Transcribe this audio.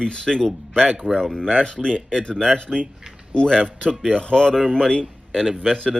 Single background, nationally and internationally, who have took their hard-earned money and invested.